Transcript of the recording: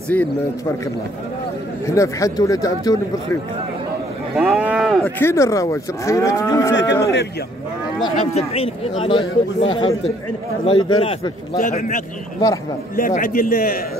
زين تبارك الله. هنا في حد ولا عبدون بخريبكة. كاين الرواج، الخيرات موجودة. الله يحفظك، الله يحفظك، الله يبارك فيك. الله يحفظك. مرحبا. الأربعة ديال.